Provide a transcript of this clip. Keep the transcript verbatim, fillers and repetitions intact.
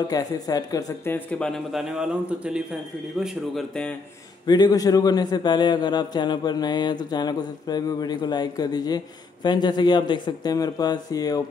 कैसे सेट कर सकते हैं इसके बारे में बताने वाला हूं। तो चलिए फ्रेंड्स, वीडियो को शुरू करते हैं। वीडियो को शुरू करने से पहले अगर आप चैनल पर नए हैं तो चैनल को सब्सक्राइब और वीडियो को लाइक कर दीजिए। फ्रेंड्स, जैसे कि आप देख सकते हैं मेरे पास ये।